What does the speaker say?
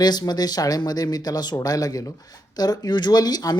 ड्रेसमध्ये शाळेमध्ये मी त्याला सोडायला गेलो. तर युजली आम्ही.